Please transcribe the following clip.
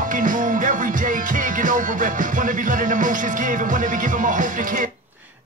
Fucking mood every day, kid, get over it. Wanna be letting emotions give and wanna be giving my hope to kids.